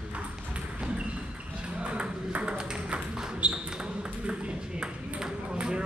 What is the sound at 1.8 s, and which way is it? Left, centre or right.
Ping, right.